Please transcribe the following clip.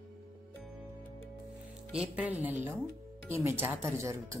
April నెలలో ఈమె జాతర జరుగుతుంది.